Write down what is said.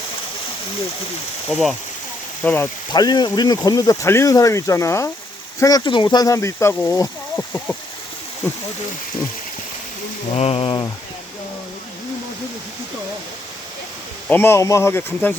봐봐. 봐봐. 달리는, 우리는 걷는데 달리는 사람이 있잖아. 생각지도 못한 사람도 있다고. 아. 어마어마하게 감탄.